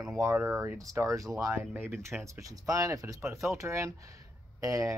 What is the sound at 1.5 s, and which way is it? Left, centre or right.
Speech, right.